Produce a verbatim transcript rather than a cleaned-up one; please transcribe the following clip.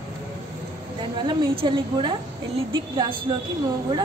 దానివల్ల మీ చెల్లికి కూడా వెళ్ళిద్ది గ్లాస్లోకి, నువ్వు కూడా.